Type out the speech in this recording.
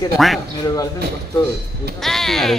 मेरो गर्लफ्रेन्ड कस्तो तिमीहरू।